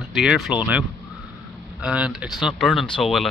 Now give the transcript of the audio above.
The airflow now, and it's not burning so well.